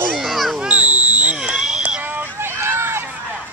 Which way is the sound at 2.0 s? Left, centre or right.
Right.